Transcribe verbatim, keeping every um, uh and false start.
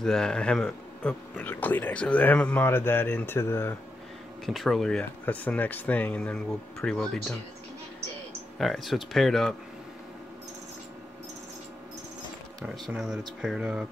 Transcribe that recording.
That I haven't, oh, there's a Kleenex over there. I haven't modded that into the controller yet. That's the next thing, and then we'll pretty well be done. Alright, so it's paired up. Alright, so now that it's paired up,